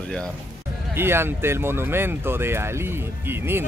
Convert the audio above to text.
Ya. Y ante el monumento de Ali y Nino.